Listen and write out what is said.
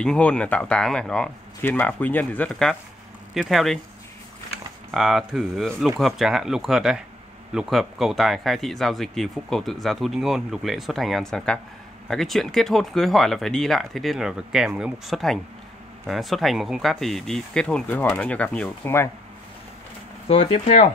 Đính hôn là tạo táng này, đó, thiên mã quý nhân thì rất là cát. Tiếp theo đi, thử lục hợp chẳng hạn, lục hợp đây, lục hợp cầu tài khai thị giao dịch kỳ phúc cầu tự giá thu đính hôn, lục lễ xuất hành an sản cát. Cái chuyện kết hôn cưới hỏi là phải đi lại, thế nên là phải kèm cái mục xuất hành. Xuất hành mà không cát thì đi kết hôn cưới hỏi nó nhiều gặp nhiều không may. Rồi tiếp theo.